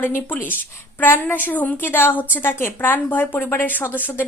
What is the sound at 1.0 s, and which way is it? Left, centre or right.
Speech, left.